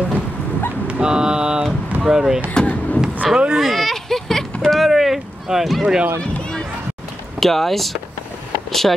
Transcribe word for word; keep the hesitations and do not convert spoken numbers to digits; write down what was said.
Uh, Rotary. Rotary! Rotary! All right, we're going. Guys, check.